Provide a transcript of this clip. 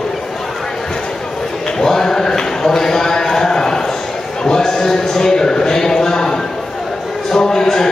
145 pounds, Weston Taylor, Maple Mountain. Tony.